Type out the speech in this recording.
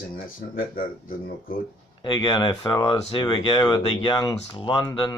That doesn't look good. Here you go now, fellas. Here we go with the Young's London.